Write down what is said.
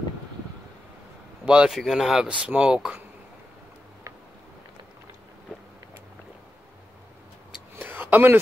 Well, if you're gonna have a smoke. I'm gonna